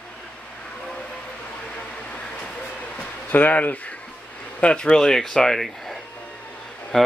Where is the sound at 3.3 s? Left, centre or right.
Left.